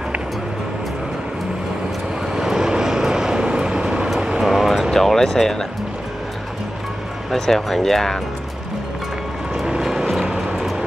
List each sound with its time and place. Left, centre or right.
2.3 s vehicle: centre
4.4 s vehicle: centre
4.9 s a sound: centre
7.2 s speech: centre
9.7 s vehicle: centre